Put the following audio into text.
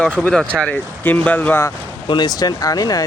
অসুবিধা হচ্ছে। আর গিম্বাল বা কোনো স্ট্যান্ড আনি না।